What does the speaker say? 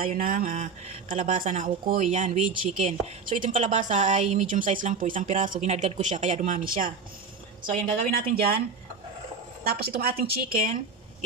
Tayo ng kalabasa na ukoy, yan, with chicken. So itong kalabasa ay medium size lang po, isang piraso, ginadgad ko siya kaya dumami siya. So ayan, gagawin natin dyan. Tapos itong ating chicken,